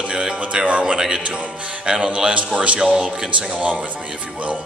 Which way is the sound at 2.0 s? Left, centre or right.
Right.